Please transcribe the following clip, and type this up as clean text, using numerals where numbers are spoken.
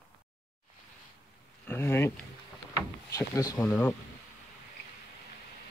Alright, check this one out.